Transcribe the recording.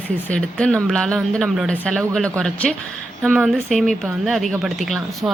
எடுத்து நம்மளால் வந்து நம்மளோட செலவுகளை குறைச்சி நம்ம வந்து சேமிப்பை வந்து அதிகப்படுத்திக்கலாம். ஸோ.